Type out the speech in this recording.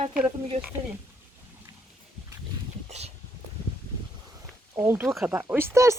Her tarafını göstereyim. Getir. Olduğu kadar. O istersen.